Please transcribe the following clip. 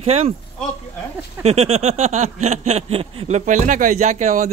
Khem. Okay. लोग पहले ना कही जाके।